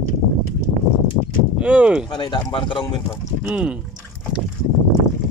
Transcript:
អឺ បានដាក់បានក្រុងមានផង។